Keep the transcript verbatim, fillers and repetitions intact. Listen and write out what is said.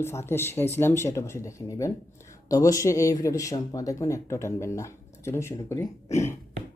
ফাতিহা শিখাইছিলাম, সেটা অবশ্যই দেখে নেবেন। তো অবশ্যই এই ভিডিওটি সম্পূর্ণ দেখবেন, একটাও টানবেন না। তো চলুন শুরু করি।